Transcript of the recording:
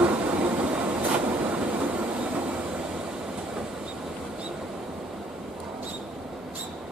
(no speech)